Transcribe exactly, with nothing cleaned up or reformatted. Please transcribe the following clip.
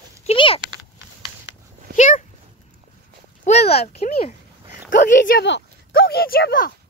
Come here. Here. Willow, come here. Go get your ball. Go get your ball.